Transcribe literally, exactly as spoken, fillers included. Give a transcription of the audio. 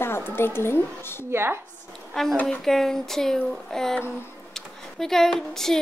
About the big lunch. Yes. And we're going to um, we're going to.